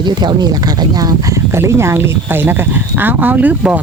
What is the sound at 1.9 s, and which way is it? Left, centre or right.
Speech, right.